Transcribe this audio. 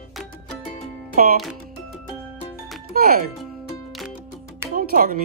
Paul. Hey, I'm talking to